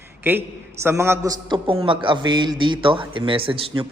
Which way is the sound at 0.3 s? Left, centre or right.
Centre.